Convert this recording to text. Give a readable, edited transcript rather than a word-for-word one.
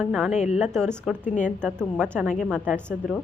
ನಾನೇ ಎಲ್ಲ ತೋರಿಸ್ಕೊಡ್ತೀನಿ ಅಂತ ತುಂಬ ಚೆನ್ನಾಗಿ ಮಾತಾಡ್ಸಿದ್ರು.